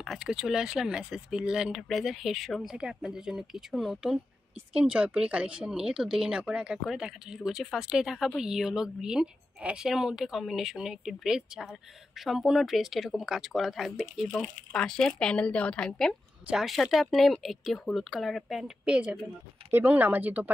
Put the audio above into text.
আজকে চলে আসলাম মেসেজ বিল্লা এন্টারপ্রাইজের হেড শোরুম থেকে আপনাদের জন্য কিছু নতুন স্কিন জয়পুরি কালেকশন নিয়ে। তো দেরি না করে এক এক করে দেখাতে শুরু করছি। ফার্স্টেই দেখাবো ইয়েলো গ্রিন অ্যাশের মধ্যে কম্বিনেশনের একটি ড্রেস, যার সম্পূর্ণ ড্রেসটা এরকম কাজ করা থাকবে এবং পাশে প্যানেল দেওয়া থাকবে, যার সাথে আপনি একটি হলুদ কালারের প্যান্ট পেয়ে যাবেন এবং নামাজি দোপাট্টা।